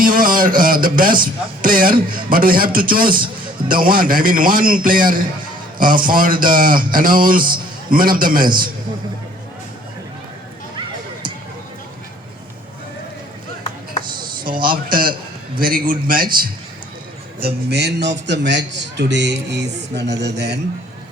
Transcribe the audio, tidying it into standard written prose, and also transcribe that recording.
You are the best player, but we have to choose the one, I mean one player for the announce man of the match. So after very good match, the man of the match today is none other than